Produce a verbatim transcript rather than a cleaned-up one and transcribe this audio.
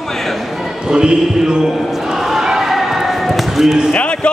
Pauline Pilon. Suisse. Ja, komm!